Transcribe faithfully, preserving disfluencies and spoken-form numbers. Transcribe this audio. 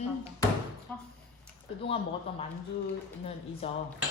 아, 그동안 먹었던 만두는 잊어.